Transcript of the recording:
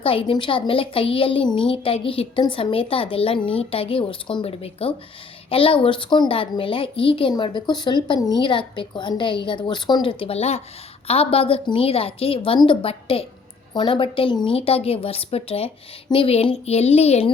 5 ನಿಮಿಷ ಆದಮೇಲೆ ಕೈಯಲ್ಲಿ ನೀಟಾಗಿ ಹಿಟ್ಟಿನ ಸಮೇತ ಅದೆಲ್ಲ ನೀಟಾಗಿ ಒರೆಸ್ಕೊಂಬಿಡಬೇಕು. ಎಲ್ಲ ಒರೆಸ್ಕೊಂಡಾದಮೇಲೆ ಈಗೇನು ಮಾಡಬೇಕು, ಸ್ವಲ್ಪ ನೀರು ಹಾಕಬೇಕು. ಅಂದರೆ ಈಗ ಅದು ಒರೆಸ್ಕೊಂಡಿರ್ತೀವಲ್ಲ, ಆ ಭಾಗಕ್ಕೆ ನೀರು ಹಾಕಿ ಒಂದು ಬಟ್ಟೆ, ಒಣ ಬಟ್ಟೆಯಲ್ಲಿ ನೀಟಾಗಿ ಒರೆಸ್ಬಿಟ್ರೆ ನೀವು ಎಲ್ಲಿ ಎಣ್ಣೆ.